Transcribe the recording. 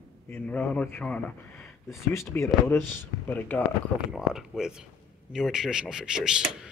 In Raleigh, North Carolina. This used to be an Otis, but it got a Croakie mod with newer traditional fixtures.